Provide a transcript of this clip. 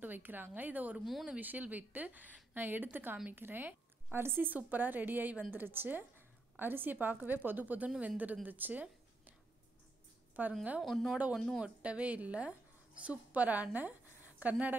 வைக்கிறாங்க. இதை ஒரு 3 விசில் விட்டு நான் எடுத்து காமிக்கிறேன். அரிசி சூப்பராக ரெடியாகி வந்துருச்சு. அரிசியை பார்க்கவே பொது பொதுன்னு வெந்திருந்துச்சு. பாருங்கள், ஒன்றோட ஒன்று ஒட்டவே இல்லை. சூப்பரான கர்நாடகா.